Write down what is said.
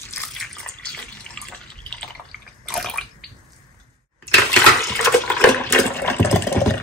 (no speech)